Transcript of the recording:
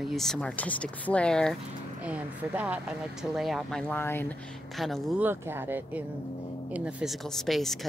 Use some artistic flair, and for that I like to lay out my line, kind of look at it in the physical space.